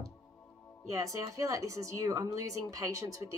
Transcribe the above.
Yeah, see, I feel like this is you. I'm losing patience with